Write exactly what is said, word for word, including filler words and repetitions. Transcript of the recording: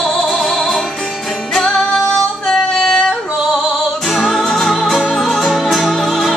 And now they're all gone.